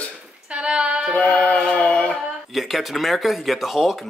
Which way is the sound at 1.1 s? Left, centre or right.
Left.